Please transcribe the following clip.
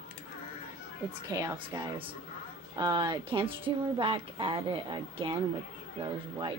It's chaos, guys. Cancer tumor back at it again with those white.